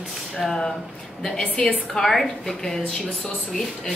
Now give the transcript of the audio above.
The essayist card, because she was so sweet.